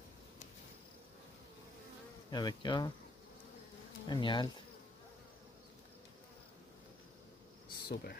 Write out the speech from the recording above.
Edhe kjo me mjaltë. Super.